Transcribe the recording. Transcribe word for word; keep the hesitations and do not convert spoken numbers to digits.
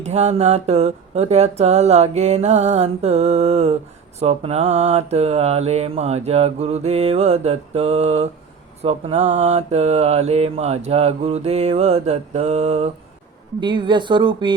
ध्यानात त्याचा लागेना अंत. स्वप्नात आले माझ्या गुरुदेव दत्त, स्वप्नात आले माझ्या गुरुदेव दत्त. दिव्य स्वरूपी.